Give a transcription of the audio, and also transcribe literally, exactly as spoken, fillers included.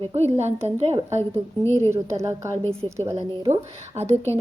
ಇಲ್ಲ ಅಂತಂದರೆ ಇದು ನೀರಿರುತ್ತಲ್ಲ, ಕಾಳು ಬೇಯಿಸಿರ್ತೀವಲ್ಲ ನೀರು, ಅದಕ್ಕೆ.